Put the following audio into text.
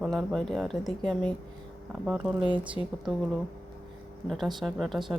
বলার বাইরে। আর এদিকে আমি আবারও লেয়েছি কতগুলো ডাঁটা শাক।